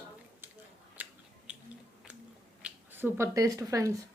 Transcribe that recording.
Super taste friends.